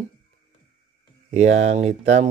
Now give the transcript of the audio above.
Yang hitam.